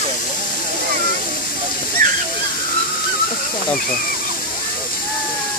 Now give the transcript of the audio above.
5.